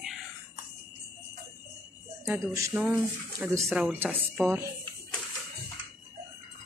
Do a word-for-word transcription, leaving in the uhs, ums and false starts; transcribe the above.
هادو شنو؟ هادو السراول تاع ال sport.